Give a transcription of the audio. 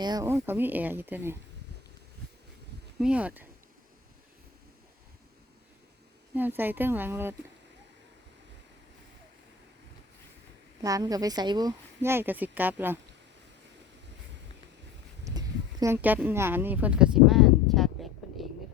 แล้วโอ้ยเขามีแอร์อยู่ตัวนี้ มีหอด แนวใจเตื้องหลังรถ หลานก็ไปใส่บุยายก็สิกลับละ เครื่องจัดงานนี่เพิ่นก็สิมาชาร์จแบตเพิ่นเองเด้อ